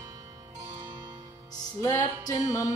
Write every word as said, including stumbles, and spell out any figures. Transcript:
Slept in my